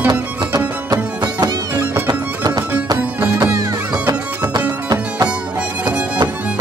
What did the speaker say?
(no speech)